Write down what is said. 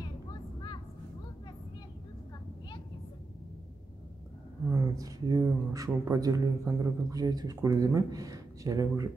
Шум по делению контроль включайте. Көрдіңіздер ме? Жайлап уже.